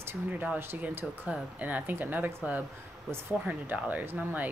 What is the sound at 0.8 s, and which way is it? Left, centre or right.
Speech, right.